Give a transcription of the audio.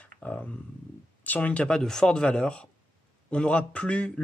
Si on veut une capa de forte valeur, on n'aura plus